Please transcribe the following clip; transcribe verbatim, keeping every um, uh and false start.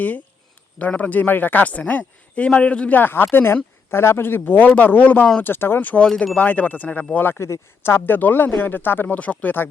ধরেন আপনার যে মাটিটা কাটছেন, হ্যাঁ, এই মাটিটা যদি হাতে নেন তাহলে আপনি যদি বল বা রোল বানানোর চেষ্টা করেন সহজেই দেখবে বানাইতে পারতেছেন। একটা বল আকৃতি চাপ দিয়ে ধরলেন, দেখবেন এটা চাপের মতো শক্ত হয়ে থাকবে।